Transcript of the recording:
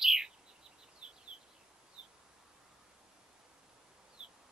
(no speech)